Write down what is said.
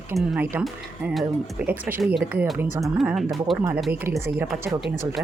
Chicken item especially எதுக்கு அப்படின்னு சொன்னோம்னா, இந்த போர்மாவில் பேக்கரியில் செய்கிற பச்சை ரொட்டின்னு சொல்கிற.